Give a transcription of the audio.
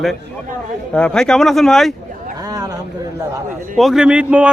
ভাই কেমন আছেন ভাই? হ্যাঁ, আলহামদুলিল্লাহ ভালো আছি। অগ্রিম ঈদ মোবারক।